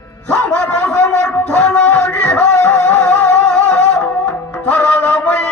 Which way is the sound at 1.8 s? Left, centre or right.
Left.